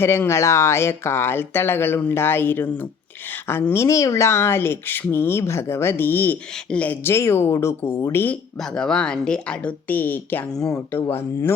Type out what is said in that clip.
മനോഹരങ്ങളായ കാൽത്തളകളുണ്ടായിരുന്നു. അങ്ങനെയുള്ള ആ ലക്ഷ്മി ഭഗവതി ലജ്ജയോടുകൂടി ഭഗവാന്റെ അടുത്തേക്ക് അങ്ങോട്ട് വന്നു.